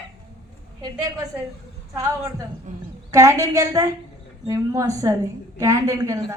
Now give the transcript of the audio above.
Headache వస్తుంది, చావ కొడతారు. క్యాంటీన్కి వెళ్తే రెమ్ము వస్తుంది. క్యాంటీన్కి వెళ్తా.